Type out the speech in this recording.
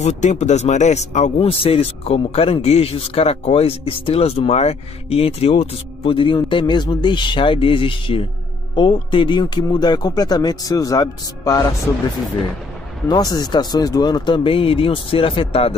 Tempo das marés, alguns seres como caranguejos, caracóis, estrelas do mar e entre outros poderiam até mesmo deixar de existir, ou teriam que mudar completamente seus hábitos para sobreviver. Nossas estações do ano também iriam ser afetadas.